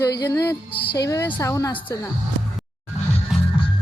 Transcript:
ওই জন্য সেইভাবে সাউন্ড আসছে না।